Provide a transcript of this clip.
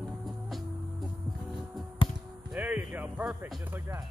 There you go. Perfect. Just like that.